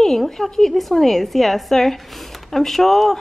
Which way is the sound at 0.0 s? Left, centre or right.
Centre.